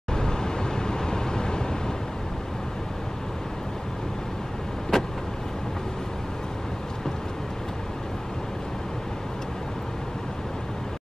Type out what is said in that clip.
(no speech)